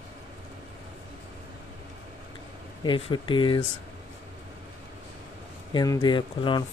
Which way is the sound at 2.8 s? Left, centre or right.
Left.